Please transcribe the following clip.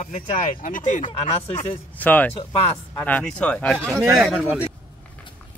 আপনি 4, আমি 3, আনাস হইছে 6, 5 আর উনি 6। আচ্ছা।